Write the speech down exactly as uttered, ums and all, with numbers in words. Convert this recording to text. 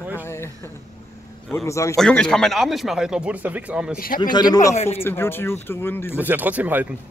Hi. Ich wollte nur sagen, ich Oh Junge, ich kann meinen Arm nicht mehr halten, obwohl das der Wichsarm ist. Ich bin keine null acht fünfzehn Beauty-YouTuberin, die Ich muss ja trotzdem halten.